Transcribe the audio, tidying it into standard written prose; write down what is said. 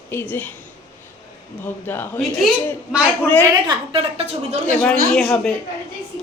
এই যে ভোগ দেওয়া হয়ে গেছে মায়ের ঠাকুরের, ঠাকুরটার একটা ছবি তোল। এবার ইয়ে হবে।